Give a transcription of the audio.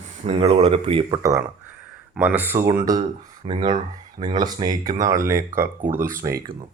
നിങ്ങൾ വളരെ പ്രിയപ്പെട്ടതാണ്. മനസ്സുകൊണ്ട് നിങ്ങൾ നിങ്ങളെ സ്നേഹിക്കുന്ന ആളിനേക്കാൾ കൂടുതൽ സ്നേഹിക്കുന്നു.